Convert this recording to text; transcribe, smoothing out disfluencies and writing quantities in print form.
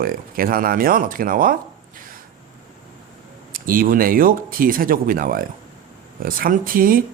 거예요. 계산하면 어떻게 나와? 2분의 6 t 세제곱이 나와요. 3t.